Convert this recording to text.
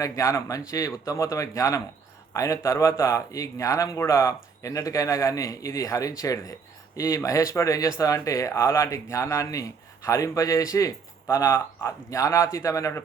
జ్ఞానం, మంచి ఉత్తమోత్తమైన జ్ఞానము అయిన తర్వాత ఈ జ్ఞానం కూడా ఎన్నటికైనా కానీ ఇది హరించేటిదే. ఈ మహేశ్వరుడు ఏం చేస్తాడంటే అలాంటి జ్ఞానాన్ని హరింపజేసి తన జ్ఞానాతీతమైనటువంటి.